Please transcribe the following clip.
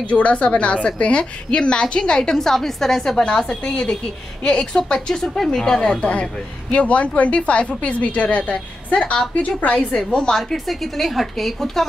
जोड़ा सा बना सकते हैं। ये मैचिंग आइटम्स आप इस तरह से बना सकते हैं। ये देखिए, ये 125 रुपये मीटर रहता है, ये 125 रुपीज़ मीटर रहता है। सर आपकी जो प्राइस है वो मार्केट से कितने हटके, खुद का?